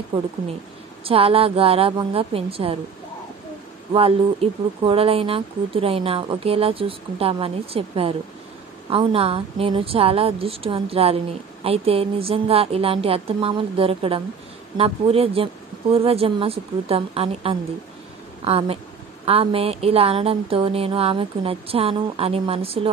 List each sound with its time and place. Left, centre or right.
1.0 s speech: right
3.9 s speech: right